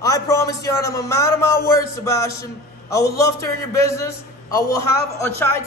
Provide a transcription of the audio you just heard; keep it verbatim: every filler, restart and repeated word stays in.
I promise you, and I'm a man of my word, Sebastian. I would love to earn your business. I will have a chai.